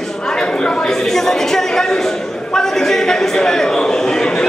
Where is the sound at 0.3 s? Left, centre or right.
Centre.